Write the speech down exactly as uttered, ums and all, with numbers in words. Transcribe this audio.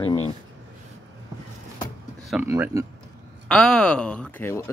What do you mean? Something written. Oh, okay. Well,